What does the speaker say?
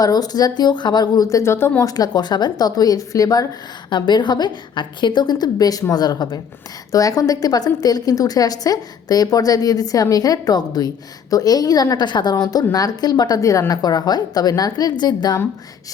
Roast জাতীয় খাবারগুলোতে যত মশলা কষাবেন ততই এর ফ্লেভার বের হবে আর খেতেও কিন্তু বেশ মজার হবে। তো এখন দেখতে পাচ্ছেন তেল কিন্তু উঠে আসছে। তো এই পর্যায়ে দিয়ে দিচ্ছি আমি এখানে টক দই। তো এই রান্নাটা সাধারণত নারকেল বাটা দিয়ে রান্না করা হয়, তবে নারকেলের যে দাম।